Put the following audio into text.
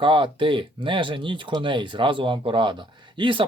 Не женіть коней, зразу вам порада. Іса.